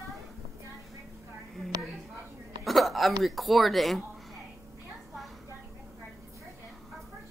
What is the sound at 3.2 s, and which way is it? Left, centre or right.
Speech, centre.